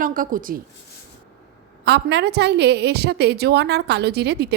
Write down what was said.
লঙ্কা কুচি। আপনারা চাইলে এর সাথে জোয়ান আর কালো জিরে দিতে।